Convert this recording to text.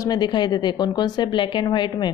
में दिखाई देते हैं। कौन कौन से? Black and white में।